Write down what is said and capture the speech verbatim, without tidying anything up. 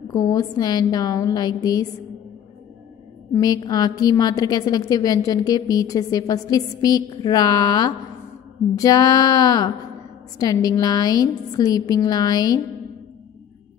Go slant down like this. Make आ की मात्रा कैसे लगती है व्यंजन के पीछे से। फर्स्टली स्पीक रा जा, standing line, sleeping line.